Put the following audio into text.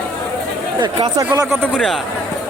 কাঁচা কলা কত করে?